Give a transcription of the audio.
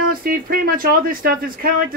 Steve, pretty much all this stuff is kind of like the